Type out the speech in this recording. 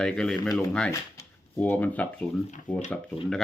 ก็เลยไม่ลงให้ กลัวมันสับสนกลัวสับสนนะครับ